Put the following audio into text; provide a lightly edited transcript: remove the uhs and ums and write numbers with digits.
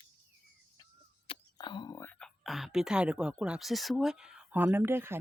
โอ้ย ปิดท้ายด้วยดอกกุหลาบสวยๆ หอมนำเด้อค่ะ